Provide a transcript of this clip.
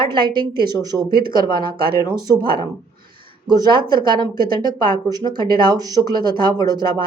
લાઇટિંગથી સુશોભિત કરવાના કાર્યનો શુભારંભ ગુજરાત સરકારના મુખ્ય દંડક બાળકૃષ્ણ ખંડેરાવ શુક્લ તથા વડોદરા.